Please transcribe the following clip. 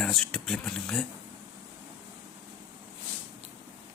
சுட்டு ப்ளே பண்ணுங்கள்.